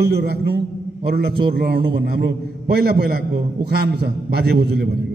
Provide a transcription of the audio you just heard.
बलियो राख्नु, अरूलाई चोर लडाउनु भन्ने हाम्रो पहिला पहिलाको उखान छ, बाजे बोजूले भनेको।